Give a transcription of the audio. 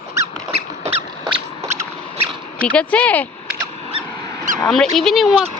ঠিক আছে, আমরা ইভিনিং ওয়াক।